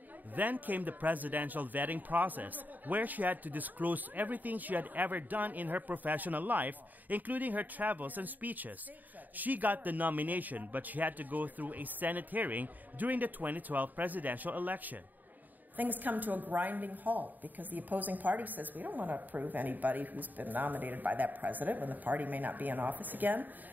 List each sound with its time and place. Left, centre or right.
0.4 s speech: right